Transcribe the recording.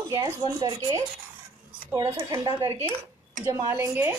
Gas बंद करके थोड़ा सा ठंडा करके जमा लेंगे।